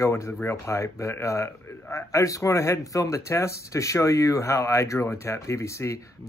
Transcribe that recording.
Go into the real pipe, but I just went ahead and filmed the test to show you how I drill and tap PVC.